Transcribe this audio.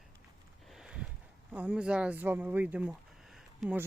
А ми зараз з вами вийдемо, може.